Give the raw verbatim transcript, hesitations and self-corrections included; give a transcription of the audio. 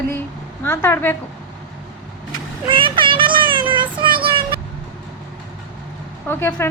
ಮಾತಾಡಬೇಕು. Okay friends.